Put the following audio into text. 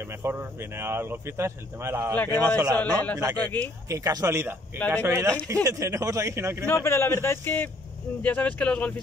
Mejor viene al golfista es el tema de la crema solar, ¿no? Mira, La saco aquí. Qué casualidad, qué casualidad que tenemos aquí una crema. No, pero la verdad es que ya sabes que los golfistas